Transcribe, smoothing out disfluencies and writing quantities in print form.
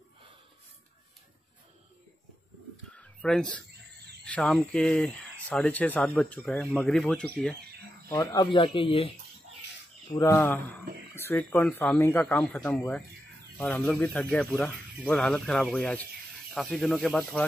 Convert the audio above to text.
Friends, शाम के 6:30-7 बज चुका है, मगरिब हो चुकी है और अब जाके ये पूरा sweet corn farming का काम ख़त्म हुआ है और हम लोग भी थक गए पूरा, बहुत हालत ख़राब हो गई आज। काफ़ी दिनों के बाद थोड़ा।